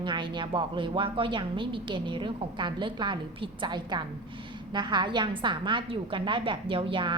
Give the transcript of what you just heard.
ไงเนี่ยบอกเลยว่าก็ยังไม่มีเกณฑ์ในเรื่องของการเลิกลาหรือผิดใจกัน นะคะ ยังสามารถอยู่กันได้แบบยาวๆ